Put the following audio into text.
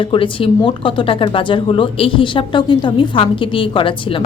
করেছি, মোট কত টাকার বাজার হলো, এই হিসাবটাও কিন্তু আমি ফামিকে দিয়ে করাচ্ছিলাম।